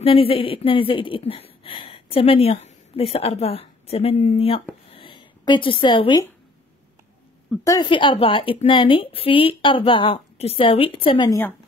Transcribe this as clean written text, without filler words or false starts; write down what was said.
2 زائد 2 زائد 2 8، ليس 4، 8. P تساوي ضعف 4، 2 في 4 تساوي 8.